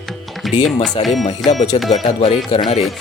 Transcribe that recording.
DM मसाले महिला बचत गटाद्वारे करणारे.